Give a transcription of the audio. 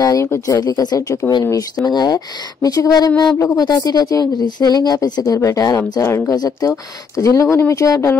रही हूँ कुछ ज्वेलरी का सेट जो कि मैंने मीशो से मंगाया है। मीशो के बारे में मैं आप लोगों को बताती रहती हूँ, रीसेलिंग ऐप, इससे घर बैठे आराम से अर्न कर सकते हो। तो जिन लोगों ने मीशो ऐप डाउनलोड